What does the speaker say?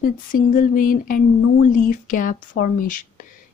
With single vein and no leaf gap formation.